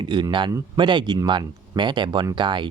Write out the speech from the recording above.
อื่นๆนั้นไม่ได้ยินมัน แม้แต่บอนไก